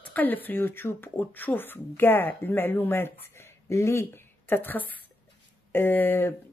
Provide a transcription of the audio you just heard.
تقلب في اليوتيوب وتشوف كاع المعلومات اللي تتخص.